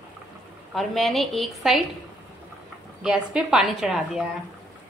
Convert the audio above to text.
और मैंने एक साइड गैस पे पानी चढ़ा दिया है।